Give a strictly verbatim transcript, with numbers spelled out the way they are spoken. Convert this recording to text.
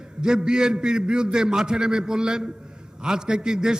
যে বিএনপির বিরুদ্ধে মাঠে নেমে পড়লেন? আজকে কি দেশ